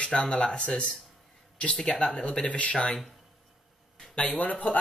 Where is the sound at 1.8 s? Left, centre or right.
Left.